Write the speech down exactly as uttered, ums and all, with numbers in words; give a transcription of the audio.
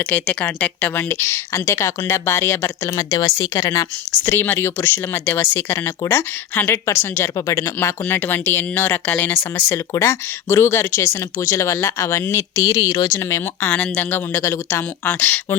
అయితే కాంటాక్ట్ అవ్వండి. అంతేకాకుండా భార్యాభర్తల మధ్య వశీకరణ, స్త్రీ మరియు పురుషుల మధ్య వశీకరణ కూడా హండ్రెడ్ పర్సెంట్ జరపబడును. మాకున్నటువంటి ఎన్నో రకాలైన సమస్యలు కూడా గురువుగారు చేసిన పూజల వల్ల అవన్నీ తీరి ఈ రోజున మేము ఆనందంగా ఉండగలుగుతాము.